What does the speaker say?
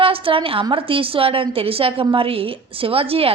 అస్త్రాన్ని అమర్ తీసాడని తెలిసాక మరి శివాజీ.